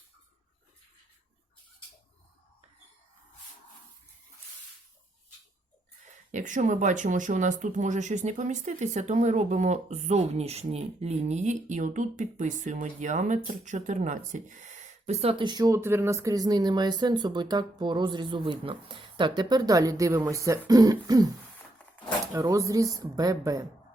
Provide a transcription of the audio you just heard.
Якщо ми бачимо, що у нас тут може щось не поміститися, то ми робимо зовнішні лінії і отут підписуємо діаметр 14. Писати, що отвір наскрізний, немає сенсу, бо і так по розрізу видно. Так, тепер далі дивимося. Розріз ББ.